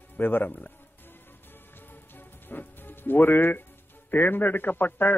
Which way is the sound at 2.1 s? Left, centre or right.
Left.